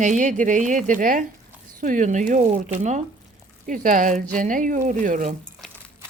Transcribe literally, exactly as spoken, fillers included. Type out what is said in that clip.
Yedire yedire suyunu, yoğurdunu güzelce ne yoğuruyorum.